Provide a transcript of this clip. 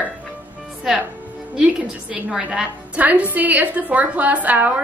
So you can just ignore that. Time to see if the 4+ hours